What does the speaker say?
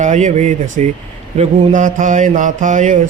वेधसे रघुनाथाय नाथाय.